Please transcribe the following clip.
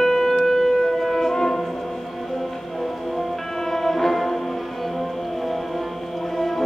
(no speech)